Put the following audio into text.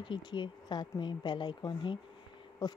कीजिए, साथ में बेल आइकॉन है उस।